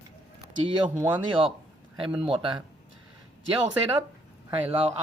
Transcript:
เจียหัวนี่ออกให้มันหมดนะ เจียออกเสร็จนะครับให้เราเอา